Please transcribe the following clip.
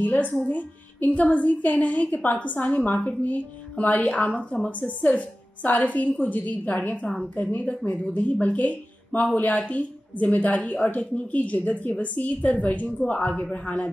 Dealers होंगे। इनका मजीद कहना है कि पाकिस्तानी मार्केट में हमारी आमद का मकसद सिर्फ सारिफीन को जदीद गाड़ियाँ फराहम करने तक महदूद नहीं, बल्कि माहौलियाती जिम्मेदारी और तकनीकी जिद्दत के वसी तर वर्जन को आगे बढ़ाना।